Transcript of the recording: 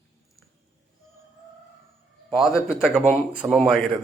வாதப்பித்த கபம் சமமாகிறது.